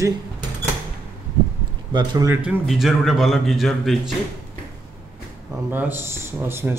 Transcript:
Bathroom, latrine, geyser, ଗୋଟେ ଭଲ geyser ଦେଇଛି। ବାସ୍, ୱାସିଂ।